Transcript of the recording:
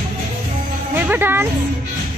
Never dance.